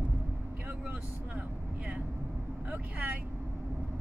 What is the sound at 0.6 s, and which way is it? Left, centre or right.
Vehicle, right.